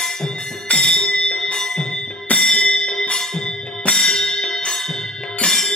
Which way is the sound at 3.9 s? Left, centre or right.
Centre.